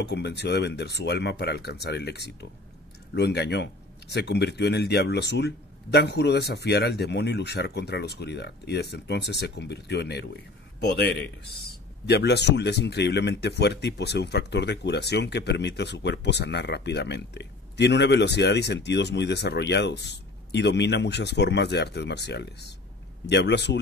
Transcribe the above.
Convenció de vender su alma para alcanzar el éxito. Lo engañó, se convirtió en el Diablo Azul. Dan juró desafiar al demonio y luchar contra la oscuridad, y desde entonces se convirtió en héroe. Poderes. Diablo Azul es increíblemente fuerte y posee un factor de curación que permite a su cuerpo sanar rápidamente. Tiene una velocidad y sentidos muy desarrollados, y domina muchas formas de artes marciales. Diablo Azul.